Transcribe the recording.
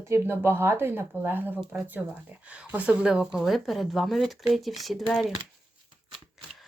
Потрібно багато і наполегливо працювати, особливо коли перед вами відкриті всі двері.